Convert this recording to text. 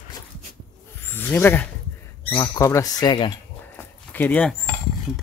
Vem pra cá. É uma cobra cega. Eu queria.